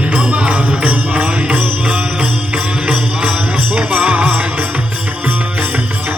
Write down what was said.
Vithoba Rakhumai.